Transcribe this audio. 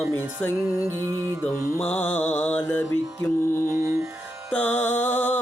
സംഗീതം ആലപിക്കും.